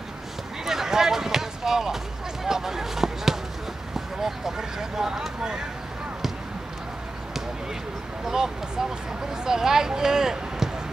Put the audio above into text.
Bravo, Bojko, bez faula. Bravo, Marko. Ide lopta, brže, Edo. Ide lopta, samo se ubrzaj, ajde!